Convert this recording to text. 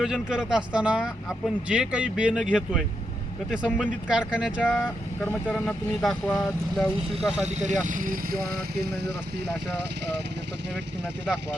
नियोजन करत असताना आपण जे काही बेणं घेतोय तर ते संबंधित कारखान्याच्या कर्मचाऱ्यांना तुम्ही दाखवा, तिथल्या ऊस विकास अधिकारी असतील किंवा केन मॅनेजर असतील, अशा म्हणजे तज्ज्ञ व्यक्तींना ते दाखवा.